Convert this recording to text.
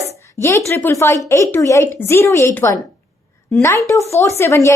855828081 92478.